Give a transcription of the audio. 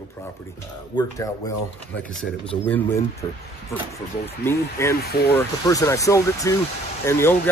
Property. Worked out well. Like I said, it was a win-win for both me and for the person I sold it to and the old guy.